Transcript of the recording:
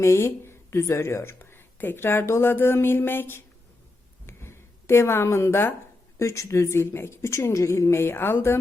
İlmeği düz örüyorum. Tekrar doladığım ilmek, devamında 3 düz ilmek. 3. ilmeği aldım.